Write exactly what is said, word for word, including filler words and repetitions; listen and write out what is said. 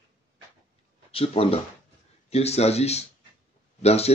Cependant, qu'il s'agisse d'anciens